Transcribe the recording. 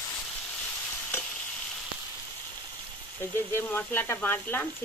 এই যে মশলাটা বাটলাম।